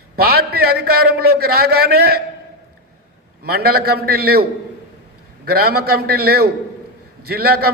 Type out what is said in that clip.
Party అధికారంలోకి రాగానే మండల కమిటీలు లేవు, గ్రామ కమిటీలు లేవు, జిల్లా కమిటీ.